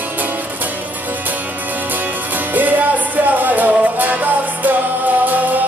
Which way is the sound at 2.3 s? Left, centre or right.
Right.